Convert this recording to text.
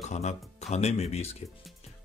खाने में भी इसके।